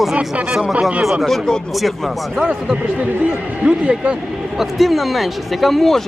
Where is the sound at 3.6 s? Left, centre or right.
Right.